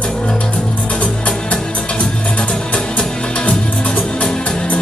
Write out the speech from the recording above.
(no speech)